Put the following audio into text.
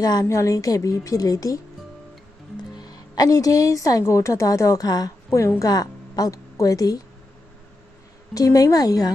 ကမျှော်လင့်ခဲ့ပြီးဖြစ်လေသည်။အန်နီတေးဆိုင်ကိုထွက်သွားသောအခါပွင့်ဦးကပေါက်ကွဲသည်။ဒီမိန်းမကြီးက